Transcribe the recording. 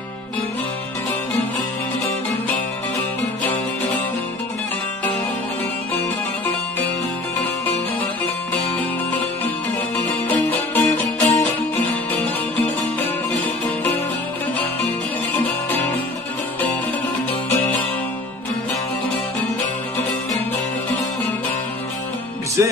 Bize.